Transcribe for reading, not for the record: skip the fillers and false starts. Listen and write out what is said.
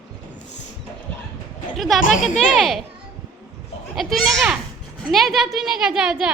একটু দাদাকে দে। এ তুই নেগা, নে যা, তুই নেগা, যা যা।